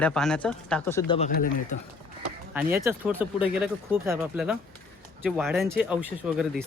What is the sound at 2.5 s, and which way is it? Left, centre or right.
Speech, centre.